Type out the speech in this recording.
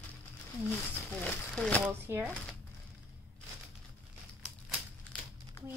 Useful tools here. We